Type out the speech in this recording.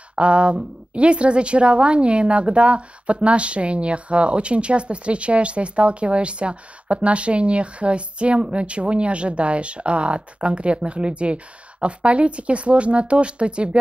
Есть разочарование иногда в отношениях. Очень часто встречаешься и сталкиваешься в отношениях с тем, чего не ожидаешь от конкретных людей. В политике сложно то, что тебя